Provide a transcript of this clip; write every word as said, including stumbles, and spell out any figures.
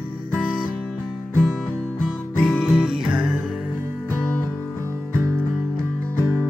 Behind.